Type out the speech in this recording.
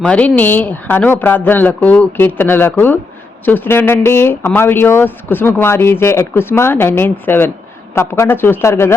మరిన్ని హనుమ ప్రార్థనలకు, కీర్తనలకు చూస్తూనే ఉండండి అమ్మా వీడియోస్. కుసుమకుమారి @kusuma997. తప్పకుండా చూస్తారు కదా.